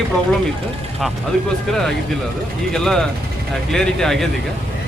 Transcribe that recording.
Problem ಇತ್ತು, ಅದಕ್ಕೋಸ್ಕರ ಆಗಿದ್ದಿಲ್ಲ ಅದು. ಈಗೆಲ್ಲ ಕ್ಲಿಯರಿಟಿ ಆಗ್ಯದ ಈಗ.